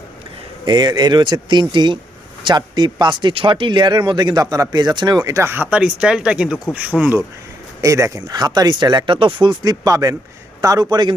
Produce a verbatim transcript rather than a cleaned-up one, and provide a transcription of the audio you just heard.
এ রয়েছে তিনটি, চারটি, পাঁচটি, ছয়টি লেয়ারের মধ্যে কিন্তু আপনারা পেয়ে যাচ্ছেন। এবং এটা হাতার স্টাইলটা কিন্তু খুব সুন্দর। এই দেখেন হাতার স্টাইল, একটা তো ফুল স্লিভ পাবেন, তার উপরে কিন্তু।